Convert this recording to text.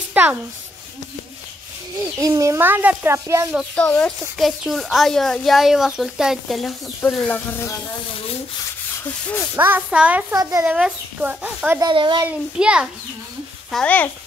Estamos. Y mi madre trapeando todo esto, qué chulo. Ay, ya iba a soltar el teléfono, pero lo agarré. Más, ¿sabes dónde debes limpiar? ¿Sabes?